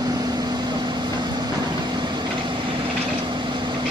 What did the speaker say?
(no speech)